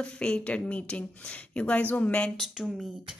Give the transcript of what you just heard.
Fated meeting. You guys were meant to meet.